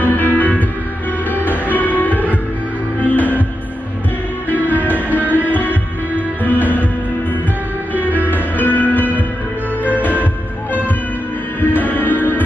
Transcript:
(no speech)